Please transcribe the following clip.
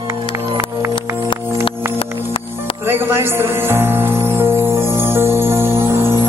Prego maestro.